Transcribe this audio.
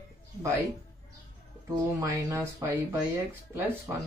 By 2 minus 5 by x plus 1.